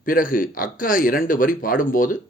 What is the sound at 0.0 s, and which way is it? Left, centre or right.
Speech, left.